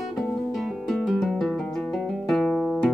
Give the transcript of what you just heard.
(no speech)